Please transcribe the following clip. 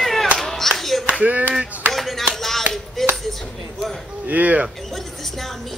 I hear him wondering out loud if this is who we were. Yeah. And what does this now mean?